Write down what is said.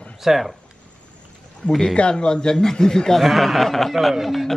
Share. Bunyikan lonceng notifikasi. Nah, betul.